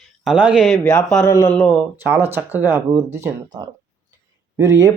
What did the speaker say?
అలాగే వ్యాపారాలలో చాలా చక్కగా అభివృద్ధి చెందుతారు. వీరు ఏ